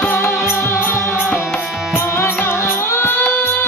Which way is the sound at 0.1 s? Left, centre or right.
Left.